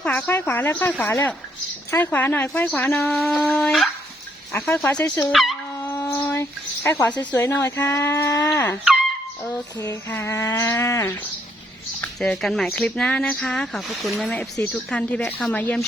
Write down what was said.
ขวาไขว้ขวาแล้วไขว้ขวาแล้วไขว้ขวาหน่อยไขว้ขวาหน่อย อ่ะไขว้ขวาสวยๆหน่อยไขว้ขวาสวยๆหน่อยค่ะ โอเคค่ะ เจอกันใหม่คลิปหน้านะคะ ขอบพระคุณแม่แม่ FC ทุกท่านที่แวะเข้ามาเยี่ยม